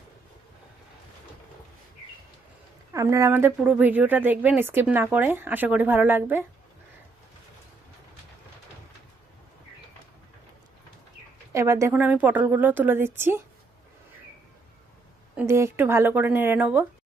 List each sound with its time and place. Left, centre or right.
2.9 s a woman's voice: centre
11.5 s a woman's voice: centre
15.4 s a woman's voice: centre